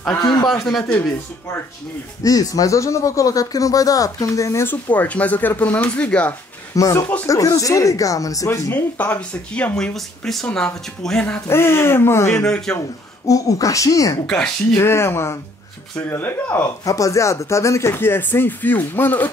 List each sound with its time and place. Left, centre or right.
0.2 s a man's voice: left
0.5 s speech: centre
2.2 s speech: left
4.6 s speech: centre
6.7 s speech: left
8.7 s speech: left
9.9 s speech: centre
11.4 s speech: left
12.4 s speech: centre
13.3 s speech: left
14.2 s speech: centre
14.8 s speech: left
16.8 s speech: left